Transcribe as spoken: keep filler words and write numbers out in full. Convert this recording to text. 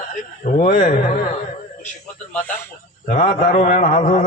ઓય. શિકોતર માતા. હા, તારો વેણ હાસો.